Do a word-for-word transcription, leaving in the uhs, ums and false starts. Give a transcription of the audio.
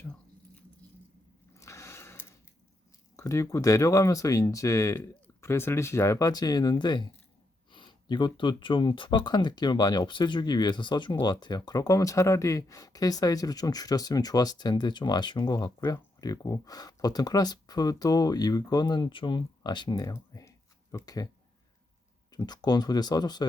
그리고 내려가면서 이제 bracelet이 얇아지는데 이것도 좀 투박한 느낌을 많이 없애주기 위해서 써준 것 같아요. 그럴 거면 차라리 케이스 사이즈를 좀 줄였으면 좋았을 텐데 좀 아쉬운 것 같고요. 그리고 버튼 clasp도 이거는 좀 아쉽네요. 이렇게 좀 두꺼운 소재 써줬어야.